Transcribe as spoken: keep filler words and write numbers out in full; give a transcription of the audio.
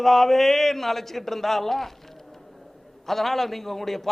அழைச்சிக்கிட்டு இருந்தாலும் அதனால் நீங்கள் உங்களுடைய.